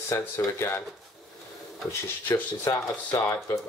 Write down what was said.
Sensor again, which is just, it's out of sight, but